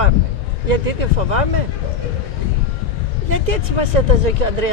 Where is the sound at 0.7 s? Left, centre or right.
Right.